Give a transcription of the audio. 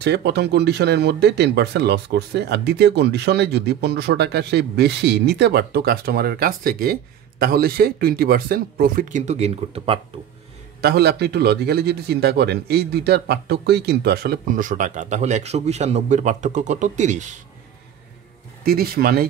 সে প্রথম কন্ডিশনের মধ্যে 10% লস করছে, আর দ্বিতীয় কন্ডিশনে যদি 1500 টাকা সে বেশি নিতে পারতো কাস্টমারের কাছ থেকে, তাহলে সে 20% প্রফিট কিন্তু গেইন করতে পারতো। তাহলে আপনি একটু লজিক্যালি যদি চিন্তা করেন, এই দুইটার পার্থক্যই কিন্তু আসলে 1500 টাকা। তাহলে 120 আর 90-এর পার্থক্য কত? 30। 30 মানেই